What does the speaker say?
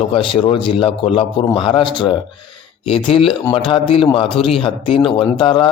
तालुका शिरोळ, जिल्हा कोल्हापूर, महाराष्ट्र येथील मठातील माधुरी हत्तीन वंतारा.